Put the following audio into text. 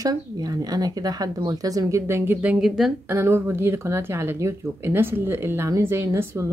يعني أنا كده حد ملتزم جدا جدا جدا. أنا نور ودي قناتي على اليوتيوب. الناس اللي عاملين زي الناس اللي.